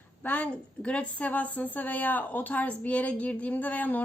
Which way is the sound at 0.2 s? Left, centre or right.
Left.